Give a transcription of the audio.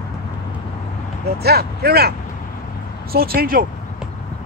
Little tap. Get around. Sole change over.